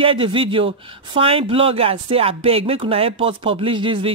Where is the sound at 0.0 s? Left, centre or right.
Centre.